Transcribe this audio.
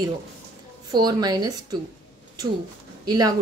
0, 4 minus 2 2 ఇలా.